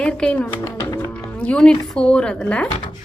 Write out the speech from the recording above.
செயற்கை யூனிட் 4 அதில்.